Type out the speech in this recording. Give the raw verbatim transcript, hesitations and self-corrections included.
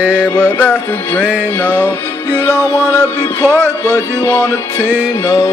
But that's the dream, no. You don't wanna be part, but you on the team, no.